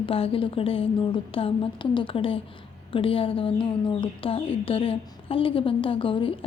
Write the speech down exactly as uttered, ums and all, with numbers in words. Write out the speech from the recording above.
ಬಾಗಿಲು ಕಡೆ ನೋಡುತ್ತಾ ಮತ್ತೊಂದು ಕಡೆ ಗಡಿಯಾರವನ್ನು ನೋಡುತ್ತಾ ಇದ್ದರೆ ಅಲ್ಲಿಗೆ ಬಂದ ಗೌರಿ.